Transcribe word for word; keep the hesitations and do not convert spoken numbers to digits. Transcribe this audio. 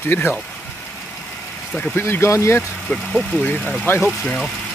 Did help. It's not completely gone yet, but hopefully, I have high hopes now.